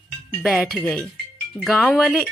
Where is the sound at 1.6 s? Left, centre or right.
Left.